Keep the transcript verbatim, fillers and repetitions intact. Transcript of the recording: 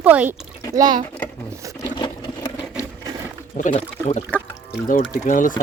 പോയി അല്ലേ? എന്താ ഒട്ടിക്കണ?